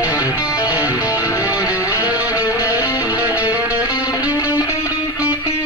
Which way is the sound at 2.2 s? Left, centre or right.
Left.